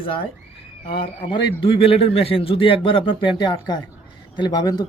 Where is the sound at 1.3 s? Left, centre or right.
Left.